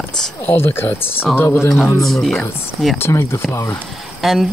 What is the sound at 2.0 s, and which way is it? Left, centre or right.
Speech, centre.